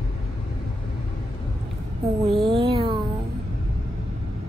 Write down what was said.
Wow.